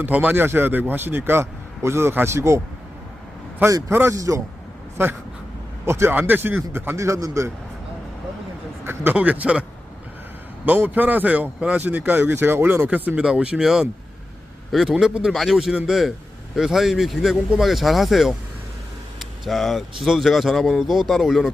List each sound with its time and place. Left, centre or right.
0.0 s a man's voice: right
3.7 s a man's voice: right
5.0 s speech: right
6.1 s a man's voice: right
6.9 s a man's voice: right
8.8 s speech: right
9.1 s speech: right
10.7 s a man's voice: right
13.3 s speech: centre
13.6 s a man's voice: centre
14.9 s a man's voice: centre
15.3 s speech: centre
15.5 s a man's voice: centre